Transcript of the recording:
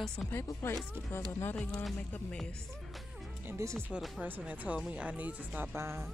Some paper plates because I know they're going to make a mess. And this is for the person that told me I need to stop buying.